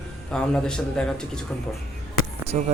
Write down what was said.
তো আপনাদের সাথে দেখাচ্ছি কিছুক্ষণ পর। সো।